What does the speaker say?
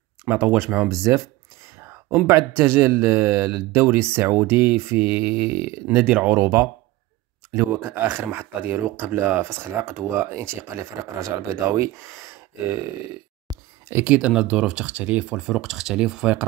ما طولش معاهم بزاف. ومن بعد اتجه للدوري السعودي في نادي العروبة اللي هو كان آخر محطة ديالو قبل فسخ العقد وانتقال لفريق الرجاء البيضاوي. أكيد ان الظروف تختلف والفرق تختلف، وفريق.